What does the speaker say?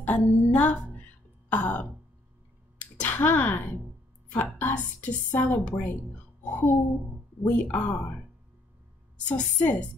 Enough time for us to celebrate who we are. So sis,